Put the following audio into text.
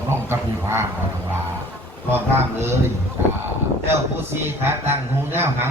ลงกับพี่พามบ่ต้องลา พ่อพราหมณ์เลย จ้า เจ้าผู้สี่ขาตั้งหูยาวหาง